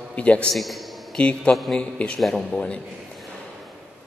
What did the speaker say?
igyekszik kiiktatni és lerombolni.